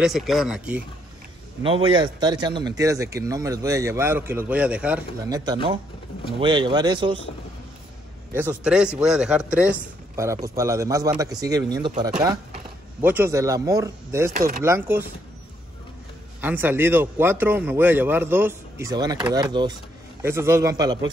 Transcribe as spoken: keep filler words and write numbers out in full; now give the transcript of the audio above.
Tres se quedan aquí. No voy a estar echando mentiras de que no me los voy a llevar o que los voy a dejar. La neta no. Me voy a llevar esos. Esos tres y voy a dejar tres para, pues, para la demás banda que sigue viniendo para acá. Bochos del amor de estos blancos. Han salido cuatro. Me voy a llevar dos y se van a quedar dos. Estos dos van para la próxima.